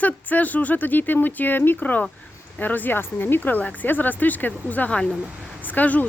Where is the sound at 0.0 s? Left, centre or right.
Left.